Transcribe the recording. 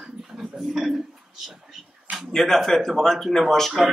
یه دفعه اتفاقا تو نمایشگاه.